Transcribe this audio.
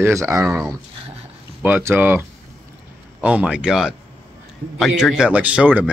Is, I don't know. But, oh my God. I drink that like soda, man.